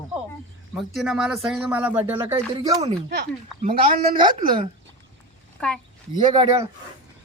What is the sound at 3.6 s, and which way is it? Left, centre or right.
A woman's voice, right.